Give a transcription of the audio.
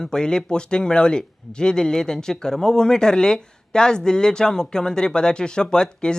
पहिली पोस्टिंग मिळवली. जी दिल्ली त्यांची कर्मभूमी ठरली, त्याच दिल्लीच्या मुख्यमंत्री पदाची शपथ.